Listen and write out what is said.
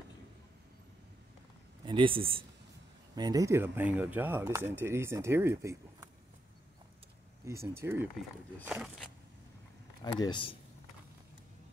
And this is, man, they did a bang up job. These interior people. These interior people just, I just.